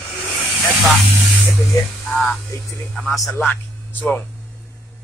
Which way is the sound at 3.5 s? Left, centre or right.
Left.